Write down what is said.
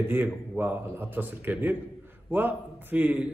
والأطلس الكبير. وفي.